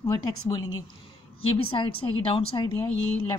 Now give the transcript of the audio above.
Vertex बोलेंगे। ये भी साइड से है, ये डाउन साइड है, ये लेफ्ट।